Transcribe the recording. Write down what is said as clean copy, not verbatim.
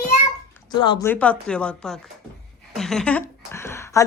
Dur ablayı patlıyor bak bak. Hadi.